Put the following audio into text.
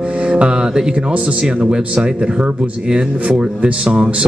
That you can also see on the website that Herb was in for this song. So.